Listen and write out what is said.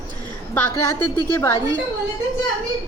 বাখরাহাটের দিকে বাড়ি। বলে যে আমি।